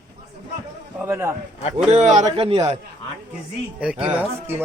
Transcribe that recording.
হবে না। ওরে আরেকটা নিয়ে আয়। 8 কেজি। এটা কি মাছ? কি?